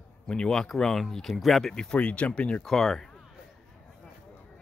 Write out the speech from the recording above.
When you walk around, you can grab it before you jump in your car.